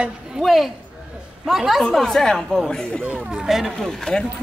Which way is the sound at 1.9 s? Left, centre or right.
Centre.